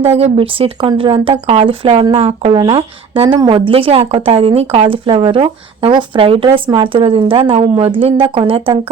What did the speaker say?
ಬಿಡಿಸಿಟ್ಕೊಂಡಿರುವಂಥ ಕಾಲಿಫ್ಲವರ್ನ ಹಾಕ್ಕೊಳ್ಳೋಣ. ನಾನು ಮೊದಲಿಗೆ ಹಾಕೋತಾ ಇದ್ದೀನಿ ಕಾಲಿಫ್ಲವರು. ನಾವು ಫ್ರೈಡ್ ರೈಸ್ ಮಾಡ್ತಿರೋದ್ರಿಂದ ನಾವು ಮೊದಲಿಂದ ಕೊನೆ ತನಕ.